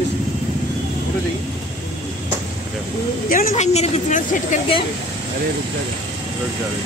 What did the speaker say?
चलो भाई मेरे पीछे सेट कर गए। अरे रुक जा, रुक जा।